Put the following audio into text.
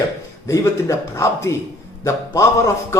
ദൈവത്തിന്റെ പ്രാപ്തി, the power of.